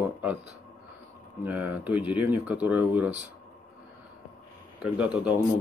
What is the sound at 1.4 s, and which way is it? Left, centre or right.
Speech, centre.